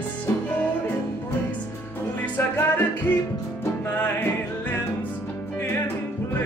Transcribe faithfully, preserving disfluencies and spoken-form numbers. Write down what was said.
Or embrace. At least I gotta keep my limbs in place.